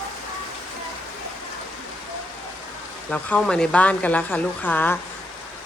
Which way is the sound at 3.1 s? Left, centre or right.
Centre.